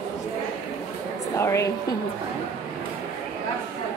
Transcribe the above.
Sorry.